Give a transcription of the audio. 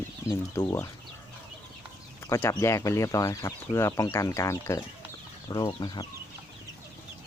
1 ตัว ก็จับแยกไปเรียบร้อยครับ เพื่อป้องกันการเกิด โรคนะครับ